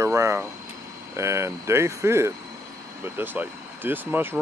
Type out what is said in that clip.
Around, and they fit, but that's like this much room.